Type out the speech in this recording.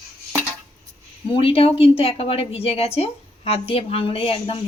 মুড়িটাও কিন্তু একেবারে ভিজে গেছে, হাত দিয়ে ভাঙলেই একদম।